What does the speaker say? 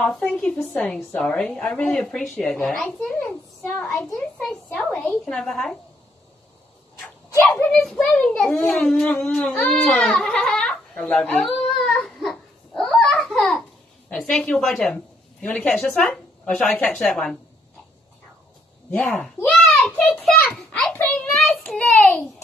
Oh, thank you for saying sorry. I really appreciate that. I didn't say sorry. Can I have a hug? Jump in the swimming distance. I love you. Right, thank you, bottom. You want to catch this one? Or shall I catch that one? Yeah. Yeah, catch that. I play nicely.